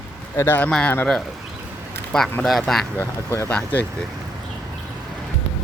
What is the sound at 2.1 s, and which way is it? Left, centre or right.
Speech, centre.